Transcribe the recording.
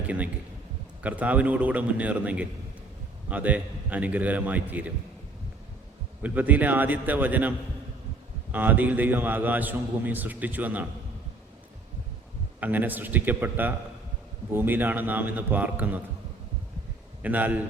ക്കുന്നെങ്കിൽ, കർത്താവിനോടുകൂടെ മുന്നേറുന്നെങ്കിൽ അത് അനുഗ്രഹകരമായി തീരും. ഉൽപ്പത്തിയിലെ ആദ്യത്തെ വചനം ആദിയിൽ ദൈവം ആകാശവും ഭൂമിയും സൃഷ്ടിച്ചു എന്നാണ്. അങ്ങനെ സൃഷ്ടിക്കപ്പെട്ട ഭൂമിയിലാണ് നാം ഇന്ന് പാർക്കുന്നത്. എന്നാൽ